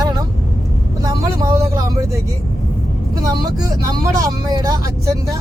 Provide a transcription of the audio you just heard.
കാരണം നമ്മൾ മാതാപിതാക്കളാകുമ്പോഴത്തേക്ക് ഇപ്പം നമുക്ക് നമ്മുടെ അമ്മയുടെ അച്ഛന്റെ